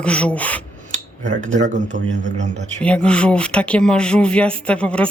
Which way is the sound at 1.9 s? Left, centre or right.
Right.